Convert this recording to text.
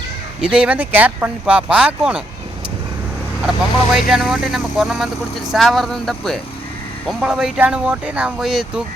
இதை வந்து கேர் பண்ணி பார்க்கணும். அட பொம்பளை போயிட்டான்னு ஓட்டி நம்ம கொரோனா மருந்து குடிச்சிட்டு சாவறதும் தப்பு. பொம்பளை போயிட்டான்னு ஓட்டி நாம் போய் தூக்கு.